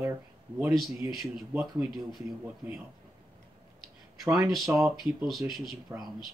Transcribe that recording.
What is the issues? What can we do for you? What can we help? Trying to solve people's issues and problems.